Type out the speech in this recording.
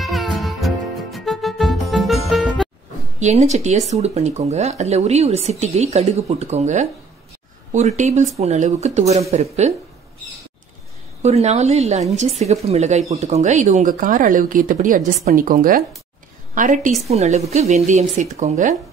எண்ணெய் சட்டியை சூடு பண்ணிக்கோங்க. அதுல ஒரே ஒரு சிட்டிகை கடுகு போட்டுக்கோங்க. ஒரு டேபிள் ஸ்பூன் அளவுக்கு துவரம் பருப்பு, ஒரு 4 இல்ல 5 சிகப்பு மிளகாய் போட்டுக்கோங்க. இது உங்க கார அளவுக்கு ஏற்றபடி அட்ஜஸ்ட் பண்ணிக்கோங்க. அரை டீஸ்பூன் அளவுக்கு வெந்தயம் சேர்த்துக்கோங்க.